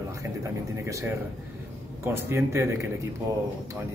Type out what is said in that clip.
La gente también tiene que ser consciente de que el equipo.